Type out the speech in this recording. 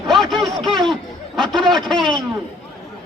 What is skill Mathura king.